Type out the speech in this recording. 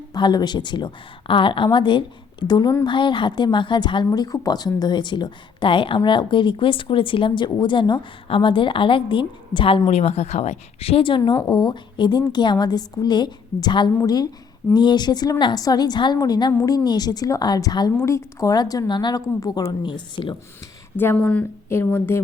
ভালোবেসেছিল। আর আমাদের দোলন ভাইয়ের হাতে মাখা ঝালমুড়ি খুব পছন্দ হয়েছিল, তাই আমরা ওকে রিকোয়েস্ট করেছিলাম যে ও যেন আমাদের আর একদিন ঝালমুড়ি মাখা খাওয়ায়। সেই জন্য ও এদিনকে আমাদের স্কুলে ঝালমুড়ির নিয়ে এসেছিল, না সরি ঝালমুড়ি না, মুড়ি নিয়ে এসেছিলো। আর ঝালমুড়ি করার জন্য নানা রকম উপকরণ নিয়ে এসেছিলো, যেমন এর মধ্যে।